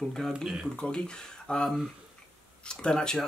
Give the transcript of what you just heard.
Bulgogi, then actually